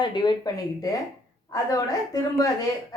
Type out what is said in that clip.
Divide பண்ணிக்கிட்டு அதோட திரும்ப அதே.